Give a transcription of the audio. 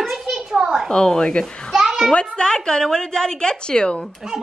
Oh my god. What's that, Gunnar? What did Daddy get you?